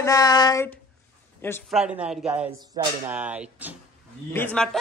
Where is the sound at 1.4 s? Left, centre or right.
Centre.